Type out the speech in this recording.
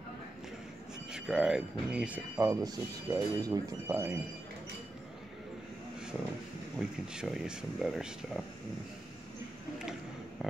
Subscribe. We need all the subscribers we can find so we can show you some better stuff.